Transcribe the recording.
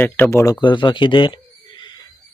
একটা বড় কোয়েল পাখিদের।